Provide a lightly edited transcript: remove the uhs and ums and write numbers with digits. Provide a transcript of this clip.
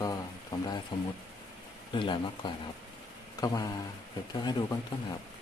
ก็ทำได้ smooth ลื่นไหลมากกว่านะครับ ก็มาเปรียบเทียบให้ดูเบื้องต้นนะครับ